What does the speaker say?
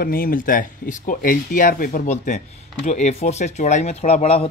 नहीं मिलता है। इसको LTR paper बोलते हैं, जो A4 से चौड़ाई में थोड़ा बड़ा होता।